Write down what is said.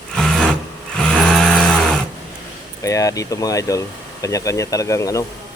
Kaya dito mga idol, kanya-kanya talagang ano,